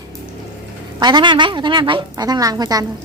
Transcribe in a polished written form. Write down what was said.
ไปทางนั้นไป ไปทางนั้นไป ไปทางหลังพระจันทร์.